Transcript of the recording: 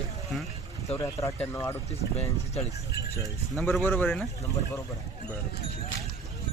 हं? 7498388240. 40. नंबर बरोबर आहे ना? नंबर बरोबर आहे. बरं, ठीक.